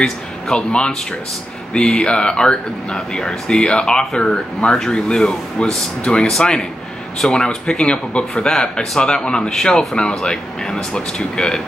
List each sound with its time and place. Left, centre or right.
0.0 s speech: centre